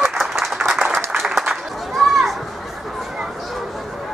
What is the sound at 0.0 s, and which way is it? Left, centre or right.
Applause, centre.